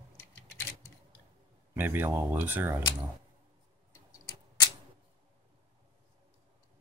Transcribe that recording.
Maybe a little looser, I don't know.